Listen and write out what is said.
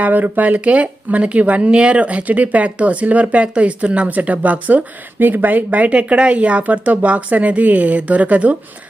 రూపాయలకే మనకి 1 year HD ప్యాక్తో, silver ప్యాక్తో ఇస్తున్నాము సెటప్ బాక్స్. మీకు బయట ఎక్కడ ఈ ఆఫర్తో బాక్స్ అనేది దొరకదు.